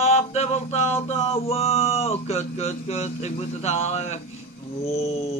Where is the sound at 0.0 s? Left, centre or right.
Centre.